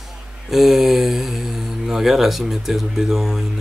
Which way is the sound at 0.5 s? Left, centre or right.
Centre.